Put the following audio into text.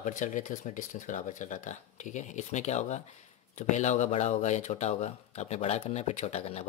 चल रहे थे, उसमें डिस्टेंस बराबर चल रहा था, ठीक है। इसमें क्या होगा, जो पहला होगा बड़ा होगा या छोटा होगा, आपने बड़ा करना है फिर छोटा करना है।